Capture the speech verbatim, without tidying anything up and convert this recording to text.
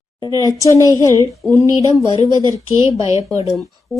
பிரச்சனைகள் உன்னிடம் வருவதற்கே பயப்படும்.